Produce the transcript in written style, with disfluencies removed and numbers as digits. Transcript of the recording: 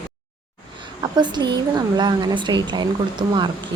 അപ്പോൾ സ്ലീവ് നമ്മൾ അങ്ങനെ സ്ട്രെയിറ്റ് ലൈൻ കൊടുത്ത് മാർക്ക്.